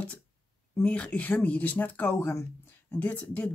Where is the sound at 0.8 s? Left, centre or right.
Centre.